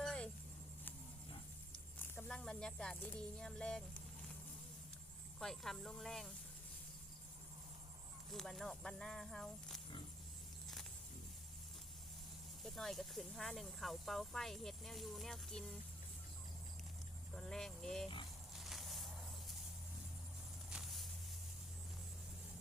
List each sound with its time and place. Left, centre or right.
0.0 s a sound: centre
2.0 s speech: centre
5.4 s speech: centre
8.3 s speech: centre
12.6 s speech: centre
17.3 s speech: centre
18.5 s a sound: centre
20.7 s vehicle: centre